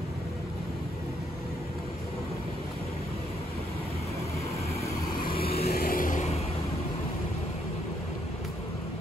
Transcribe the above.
(no speech)